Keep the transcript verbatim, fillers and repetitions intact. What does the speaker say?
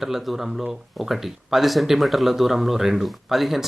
దూరంలో ఒకటి, పది సెంటీమీటర్ల దూరంలో రెండు, పదిహేను.